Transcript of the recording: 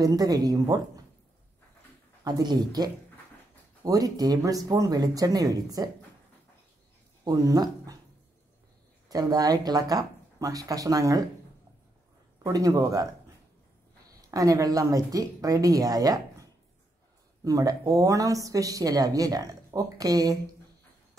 വെന്ത് കഴിയുമ്പോൾ അതിലേക്ക് 1 ടേബിൾ സ്പൂൺ വെളിച്ചെണ്ണ ഒഴിച്ച് ഒന്ന് ചെറുതായിട്ടിളക്കാം, കഷണങ്ങൾ പൊടിഞ്ഞു പോകാതെ. അങ്ങനെ വെള്ളം വറ്റി റെഡിയായ നമ്മുടെ ഓണം സ്പെഷ്യൽ അവിയലാണിത്. ഓക്കേ.